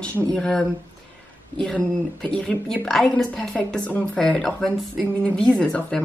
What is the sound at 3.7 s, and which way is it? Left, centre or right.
Speech, centre.